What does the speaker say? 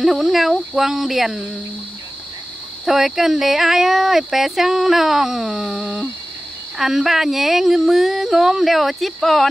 hún ꞌngáu cuông điện. Thôi ꞌcợn đê ải ơi, pé ꞌsướng ꞌnọng. Ăn ꞌva ꞌnhé ꞌmứ ꞌngốm điêu ꞌchí ꞌpo